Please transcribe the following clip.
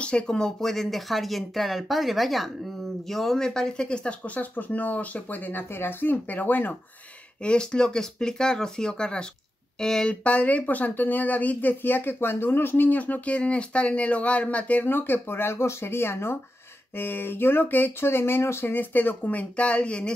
Sé cómo pueden dejar y entrar al padre, vaya, yo me parece que estas cosas pues no se pueden hacer así, pero bueno, es lo que explica Rocío Carrasco. El padre, pues Antonio David, decía que cuando unos niños no quieren estar en el hogar materno, que por algo sería, ¿no? Yo lo que echo de menos en este documental y en